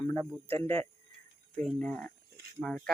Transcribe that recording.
നമ്മുടെ ബുദ്ധന്റെ പിന്നെ മഴക്കാലം.